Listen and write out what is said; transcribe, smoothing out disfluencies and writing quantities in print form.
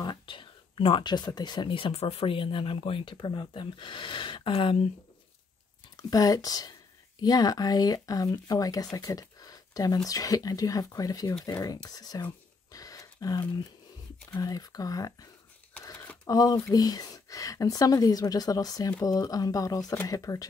Not just that they sent me some for free and then I'm going to promote them. But yeah, oh, I guess I could demonstrate. I do have quite a few of their inks. So I've got all of these, and some of these were just little sample bottles that I had purchased.